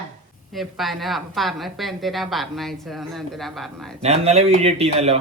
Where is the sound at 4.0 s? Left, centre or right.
Centre.